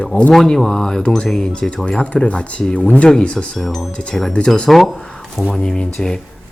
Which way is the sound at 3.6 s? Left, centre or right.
Centre.